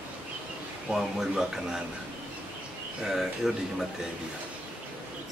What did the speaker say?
Wa mweri wa kanana. Ĩyo ndĩngĩmateithia.